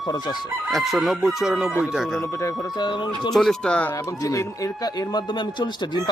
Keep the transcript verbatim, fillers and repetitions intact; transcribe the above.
খরচ আছে। একশো নব্বই চুরানব্বই টাকা। চুরানব্বই টাকা খরচ আছে এবং চল্লিশটা হ্যাঁ, এবং ডিমে। এর- এর কা- এর মাধ্যমে আমি চল্লিশটা ডিম।